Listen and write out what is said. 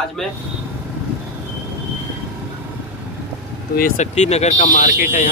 आज मैं तो ये शक्ति नगर का मार्केट है।